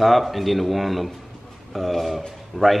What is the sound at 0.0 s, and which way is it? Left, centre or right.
A man's voice, centre.